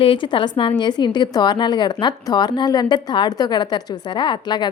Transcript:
లేచి తలస్నానం చేసి ఇంటికి తోరణాలు కడుతున్నా. తోరణాలు అంటే తాడుతో కడతారు చూసారా, అట్లా.